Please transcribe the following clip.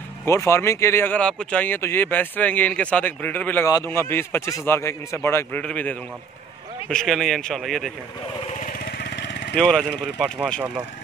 गोट farming के लिए अगर आपको चाहिए तो ये बेस्ट रहेंगे। इनके साथ एक ब्रीडर भी लगा दूंगा, 20-25 हज़ार का इनसे बड़ा एक ब्रीडर भी दे दूंगा, मुश्किल नहीं है इंशाल्लाह। ये देखें, प्योर राजनपुरी पठ माशाल्लाह।